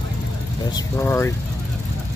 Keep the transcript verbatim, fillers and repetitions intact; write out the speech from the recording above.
That's Ferrari.